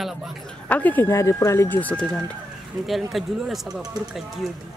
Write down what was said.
La baake. Ali ka ke ɲaadii puru ali ye jiyo soto jaŋ to? Ntelu ka juloo le saba puru ka jiyo bii.